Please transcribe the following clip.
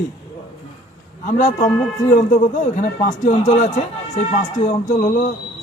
আমরা তমলুক 3 অন্তর্গত এখানে 5টি অঞ্চল আছে। সেই 5টি অঞ্চল হলো